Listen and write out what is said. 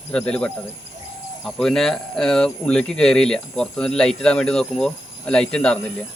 ശ്രദ്ധയിൽപ്പെട്ടത്. അപ്പോൾ പിന്നെ ഉള്ളിലേക്ക് കയറിയില്ല. പുറത്തുനിന്ന് ലൈറ്റ് ഇടാൻ വേണ്ടി നോക്കുമ്പോൾ ലൈറ്റ് ഉണ്ടായിരുന്നില്ല.